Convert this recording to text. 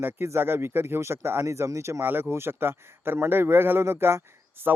नक्कीच जागा विकत घेऊ शकता आणि जमिनीचे मालक होऊ शकता. तर मंडळी, वेळ घालवू नका.